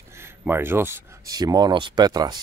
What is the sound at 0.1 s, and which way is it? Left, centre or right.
Speech, centre.